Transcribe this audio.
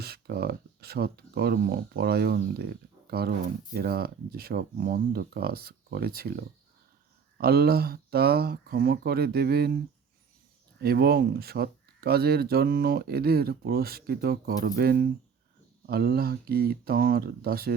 পুরস্কার সৎকর্ম পরায়ণদের, কারণ এরা যেসব মন্দ কাজ করেছিল আল্লাহ তা ক্ষমা করে দেবেন এবং সৎ কাজের জন্য এদের পুরস্কৃত করবেন। আল্লাহ কি তাঁর দাসের।